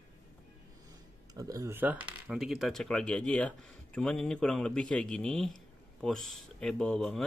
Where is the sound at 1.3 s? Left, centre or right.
Centre.